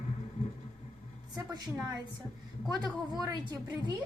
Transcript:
Це починається. Котик говорить привіт.